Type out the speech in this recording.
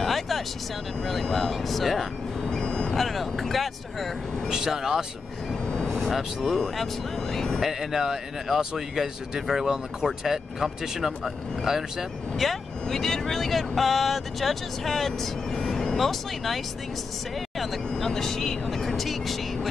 I thought she sounded really well. So yeah. I don't know. Congrats to her. She sounded awesome. Absolutely. Absolutely. And also, you guys did very well in the quartet competition, I understand? Yeah, we did really good. The judges had mostly nice things to say on the sheet, on the critique sheet, which